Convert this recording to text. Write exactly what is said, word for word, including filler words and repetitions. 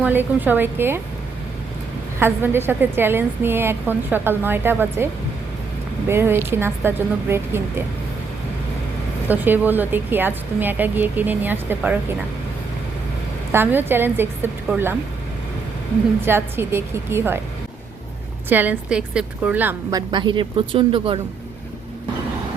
আলাইকুম সবাইকে। হাজব্যান্ডের সাথে চ্যালেঞ্জ নিয়ে এখন সকাল নয়টা বাজে, বের হয়েছি নাস্তার জন্য ব্রেড কিনতে। তো সে বলল, দেখি আজ তুমি একা গিয়ে কিনে নিয়ে আসতে পারো কিনা। তা আমিও চ্যালেঞ্জ অ্যাকসেপ্ট করলাম, যাচ্ছি দেখি কি হয়। চ্যালেঞ্জ তো অ্যাকসেপ্ট করলাম, বাট বাহিরে প্রচণ্ড গরম।